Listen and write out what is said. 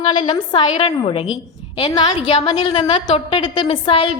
ങ്ങളിലും സൈറൺ മുഴങ്ങി. എന്നാൽ യമനിൽ നിന്ന് തൊട്ടടുത്ത് മിസൈൽ.